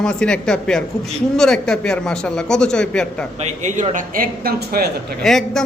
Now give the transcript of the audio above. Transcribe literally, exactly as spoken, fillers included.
দামাসিন একটা পেয়ার, খুব সুন্দর একটা পেয়ার মাশাআল্লাহ। কত চাই পেয়ারটা? ভাই, এই জোড়াটা একদম ছয় হাজার টাকা। একদম।